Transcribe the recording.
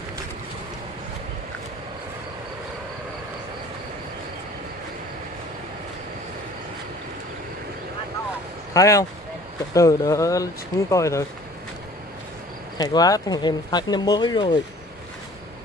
Thấy không? Từ từ để xuống coi thử. Hay quá, em thấy nó mới rồi.